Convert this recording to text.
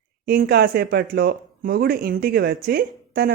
ఇంకాసేపట్లో మొగుడు ఇంటికి వచ్చి తన